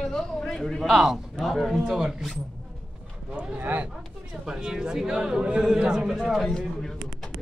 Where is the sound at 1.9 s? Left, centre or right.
Centre.